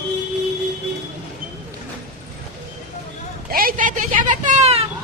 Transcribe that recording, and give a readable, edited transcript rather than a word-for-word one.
এইটাতে যাবে তো?